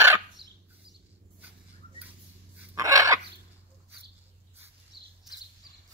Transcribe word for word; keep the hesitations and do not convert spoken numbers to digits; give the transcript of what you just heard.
(no speech)